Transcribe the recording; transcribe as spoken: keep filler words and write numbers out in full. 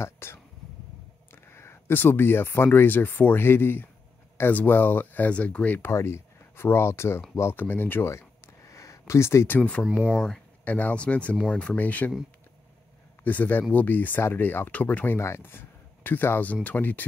Hut. This will be a fundraiser for Haiti, as well as a great party for all to welcome and enjoy. Please stay tuned for more announcements and more information. This event will be Saturday, October twenty-ninth, two thousand twenty-two.